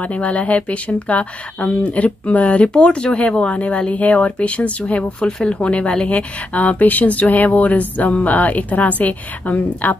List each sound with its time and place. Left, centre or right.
0.0 s speech: left